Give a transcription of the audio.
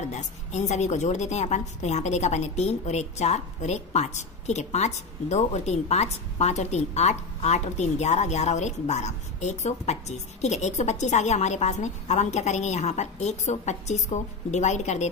10, इन सभी को जोड़ देते हैं अपन। तो यहाँ पे देखा अपन ने 3 और 1 4 और 1 5, ठीक है, 5 2 और 3 5, 5 और 3 8, 8 और 3 11, 11 और 1 12, 125, ठीक है, 125 आ गया हमारे पास में। अब हम क्या करेंगे, यहाँ पर 125 को डिवाइड कर देते।